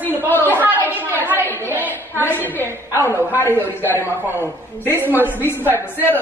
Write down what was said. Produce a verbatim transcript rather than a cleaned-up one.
Seen the photos. How they get there? How they get there? How they get there? I don't know how the hell these got in my phone. This must be some type of setup.